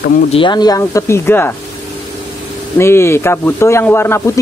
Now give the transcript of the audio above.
Kemudian yang ketiga nih, Kabuto yang warna putih.